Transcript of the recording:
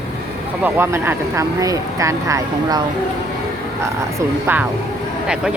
เขาบอกว่ามันอาจจะทำให้การถ่ายของเรา สูญเปล่า แต่ก็